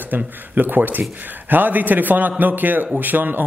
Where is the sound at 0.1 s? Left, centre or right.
Right.